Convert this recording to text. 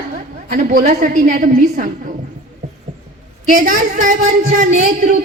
आणि बोलासाठी नाही तर मी सांगतो, केदार साहेबांच्या नेतृत्व.